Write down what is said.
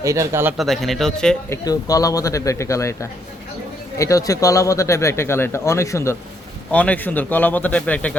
এটার কালারটা দেখেন, এটা হচ্ছে একটু কলাপাতা টাইপের একটা কালার। এটা হচ্ছে কলাপাতা টাইপের একটা কালার। এটা অনেক সুন্দর, অনেক সুন্দর কলাপাতা টাইপের একটা।